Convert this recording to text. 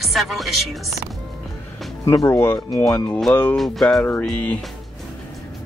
Several issues. Number one, low battery.